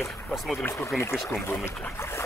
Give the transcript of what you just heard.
Посмотрим, сколько мы пешком будем идти.